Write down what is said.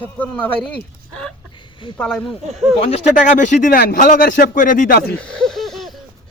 Save করবো না ভাই রে, তুই পালাই মু। 50টা টাকা বেশি দিবেন, ভালো করে সেভ করে দিতাছি।